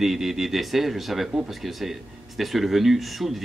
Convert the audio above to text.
Des décès, je ne savais pas parce que c'était survenu sous le